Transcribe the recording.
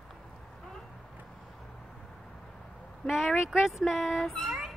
Merry Christmas!